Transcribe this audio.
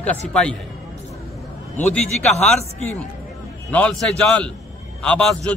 का सिपाही है। मोदी जी का हर स्कीम, नल से जल, आवास।